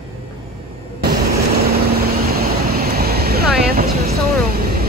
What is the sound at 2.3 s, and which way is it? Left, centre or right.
Vehicle, right.